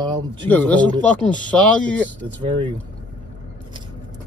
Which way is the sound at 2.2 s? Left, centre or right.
Centre.